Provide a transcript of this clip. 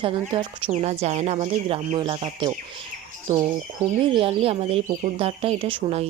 সাধারণত আর শোনা যায় না আমাদের গ্রাম্য এলাকাতেও। তো খুবই রেয়ারলি আমাদের এই পুকুর ধারটা এটা শোনা।